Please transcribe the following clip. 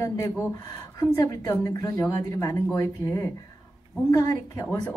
안 되고 흠잡을 데 없는 그런 영화들이 많은 거에 비해 뭔가가 이렇게 어디서.